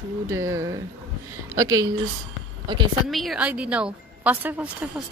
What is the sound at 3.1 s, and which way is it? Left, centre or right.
A woman's voice, centre.